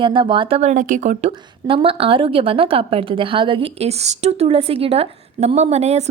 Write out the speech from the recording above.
ವಾತಾವರಣಕ್ಕೆ ಕೊಟ್ಟು ನಮ್ಮ ಆರೋಗ್ಯವನ್ನು ಕಾಪಾಡ್ತದೆ. ಹಾಗಾಗಿ ಎಷ್ಟು ತುಳಸಿ ಗಿಡ ನಮ್ಮ ಮನೆಯ.